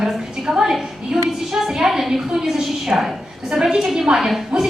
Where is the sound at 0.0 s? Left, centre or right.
Centre.